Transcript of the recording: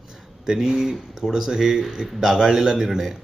त्यांनी थोडंसं हे एक डागाळलेला निर्णय.